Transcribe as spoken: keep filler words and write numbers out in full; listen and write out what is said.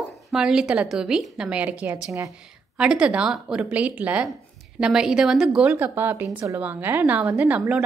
மல்லித்தழை தூவி நம்ம இறக்கியாச்சுங்க. அடுத்ததாக ஒரு பிளேட்டில் நம்ம இதை வந்து கோல்கப்பா அப்படின்னு சொல்லுவாங்க. நான் வந்து நம்மளோட